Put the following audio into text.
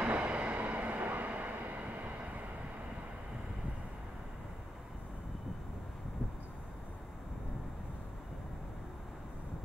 (no speech)